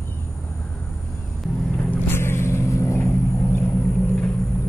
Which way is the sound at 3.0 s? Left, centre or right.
Left.